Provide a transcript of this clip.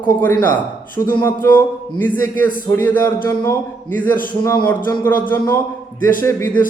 করি না। শুধুমাত্র নিজেকে ছড়িয়ে দেওয়ার জন্য, নিজের সুনাম অর্জন করার জন্য দেশে বিদেশে।